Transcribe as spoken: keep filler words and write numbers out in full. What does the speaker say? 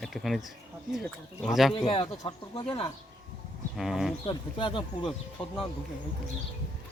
একটুখানি ও যাক। অত ছটফট করছে না। হ্যাঁ। মুখটা ভেতরে একদম পুরো থতনা ঢুকে।